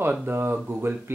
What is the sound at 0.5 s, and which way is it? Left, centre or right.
Speech, right.